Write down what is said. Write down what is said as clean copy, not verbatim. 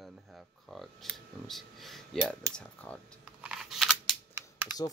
Half cocked. Let me see. Yeah, that's half cocked. But so